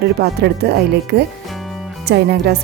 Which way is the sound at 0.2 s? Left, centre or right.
Right.